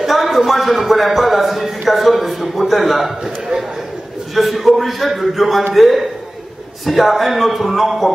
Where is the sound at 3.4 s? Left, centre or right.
Centre.